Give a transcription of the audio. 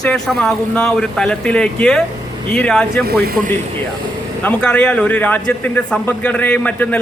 ശേഷമാകുന്ന ഒരു തലത്തിലേക്ക് ഈ രാജ്യം പോയിക്കൊണ്ടിരിക്കുകയാണ്. നമുക്കറിയാലോ, ഒരു രാജ്യത്തിന്റെ സമ്പദ്ഘടനയും മറ്റും.